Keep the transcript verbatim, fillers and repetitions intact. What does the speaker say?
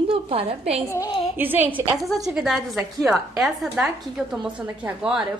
Parabéns. E, gente, essas atividades aqui, ó, essa daqui que eu tô mostrando aqui agora, eu